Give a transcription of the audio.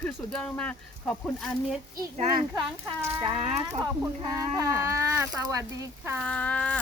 คือสุดยอดมากๆขอบคุณอาเนียนอีกหนึ่งครั้งค่ะ จ้าขอบคุณค่ะ สวัสดีค่ะ